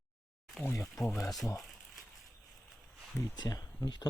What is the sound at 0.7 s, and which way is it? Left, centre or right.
Speech, left.